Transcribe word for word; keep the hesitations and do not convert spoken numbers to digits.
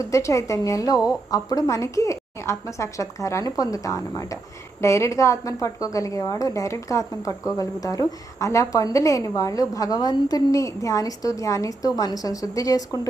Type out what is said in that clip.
శుద్ధ చైతన్యంలో అప్పుడు మనకి ఆత్మసాక్షాత్కారాన్ని పొందుతాం అన్నమాట. డైరెక్ట్గా ఆత్మను పట్టుకోగలిగేవాడు డైరెక్ట్గా ఆత్మను పట్టుకోగలుగుతారు. అలా పొందలేని వాళ్ళు భగవంతుణ్ణి ధ్యానిస్తూ ధ్యానిస్తూ మనసును శుద్ధి చేసుకుంటూ.